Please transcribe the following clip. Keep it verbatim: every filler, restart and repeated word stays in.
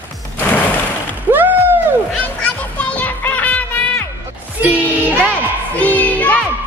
Woo! I want to stay here forever! Steven! Steven!